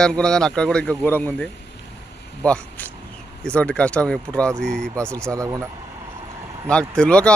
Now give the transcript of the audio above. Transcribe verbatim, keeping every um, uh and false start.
అనుకున్నా కానీ అక్కడ కూడా ఇంకా ఘోరంగా ఉంది. బా, ఇటువంటి కష్టం ఎప్పుడు రాదు ఈ బస్సులు చల్లకుండా. నాకు తెలియక.